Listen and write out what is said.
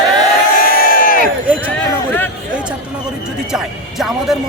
এই ছাত্র নাগরিক যদি চায় যে আমাদের।